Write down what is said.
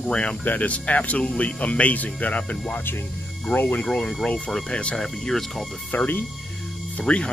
Program that is absolutely amazing that I've been watching grow and grow and grow for the past half a year. It's called the 30, 300.